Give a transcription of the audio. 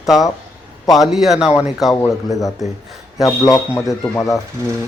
आता पाली या नावाने का ओळखले जाते, या ब्लॉगमध्ये तुम्हाला मी.